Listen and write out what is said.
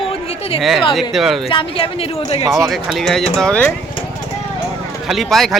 কিন্তু দেখতে পাবে। দেখতে পারবে। যে আমি কিভাবে নেরুয়াতে গেছি। বাবাকে খালি গায়ে যেতে হবে, খালি পায়ে খালি।